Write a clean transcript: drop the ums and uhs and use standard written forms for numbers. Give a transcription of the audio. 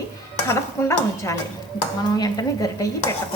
కదపకుండా ఉంచాలి. మనం వెంటనే గరిటెయ్యి పెట్టకూడదు.